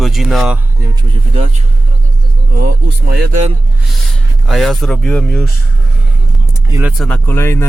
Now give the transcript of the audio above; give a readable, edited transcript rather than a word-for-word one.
Godzina, nie wiem, czy będzie widać, o 8:01, a ja zrobiłem już i lecę na kolejne.